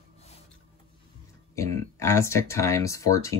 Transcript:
In Aztec times, 14